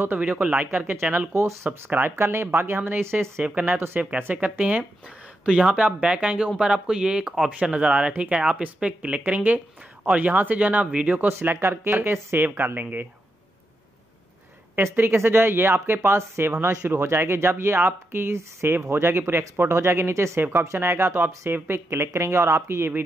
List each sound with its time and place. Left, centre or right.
0.4 s speech: right
0.7 s speech: right
1.3 s speech: right
1.9 s speech: right
3.4 s speech: right
3.7 s speech: right
4.2 s speech: right
5.4 s speech: centre
11.6 s speech: right
12.4 s speech: right
14.8 s speech: right
19.8 s speech: right
20.5 s speech: right